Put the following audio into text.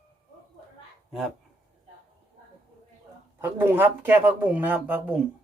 นะครับ ผักบุ้งครับ แค่ผักบุ้งนะครับ ผักบุ้ง